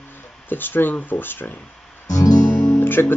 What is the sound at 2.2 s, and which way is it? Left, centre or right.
Guitar, left.